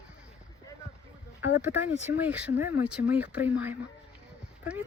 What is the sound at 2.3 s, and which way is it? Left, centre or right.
Speech, centre.